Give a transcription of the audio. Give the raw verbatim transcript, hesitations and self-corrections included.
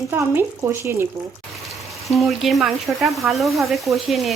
আমি কষিয়ে নিব। মুরগির মাংসটা ভালোভাবে কষিয়ে নিয়ে।